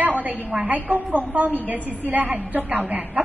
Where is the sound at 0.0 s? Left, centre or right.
Right.